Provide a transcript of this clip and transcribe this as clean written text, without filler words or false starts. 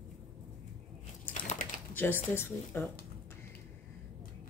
Justice League. Oh.